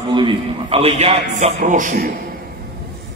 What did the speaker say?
Були вікнами. Але я запрошую.